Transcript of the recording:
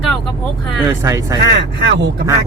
9 กับ 65 เออ ใส่ 5 56 กับ